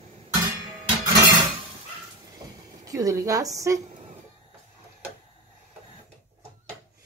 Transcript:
Chiudo le casse.